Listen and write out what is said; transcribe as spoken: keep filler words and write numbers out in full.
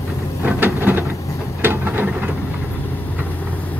(no speech)